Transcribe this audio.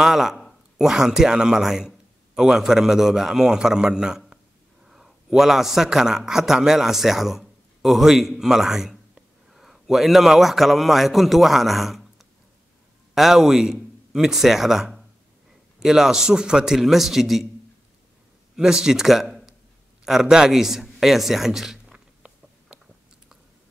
Maala wax hanti ana ma lahayn oo waan farmadoobaa ama waan farmadhnaa. Walaa sakana, xataa meel aan seexdo oo hoy ma lahayn. Wa inamaa wax kalaba maahay, kuntu waxaan ahaa aawi mid seexda ilaa sufati almasjidi, masjidka ardaagiisa ayaan seexan jiray.